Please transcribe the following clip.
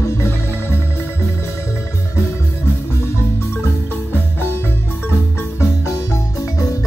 (no speech)